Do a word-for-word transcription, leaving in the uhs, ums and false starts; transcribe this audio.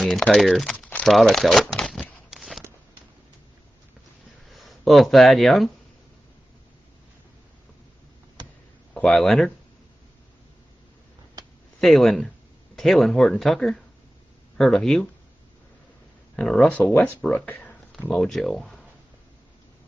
The entire product out. Little Thad Young. Kawhi Leonard. Talen, Talen Horton Tucker. Hurdle Hugh. And a Russell Westbrook Mojo.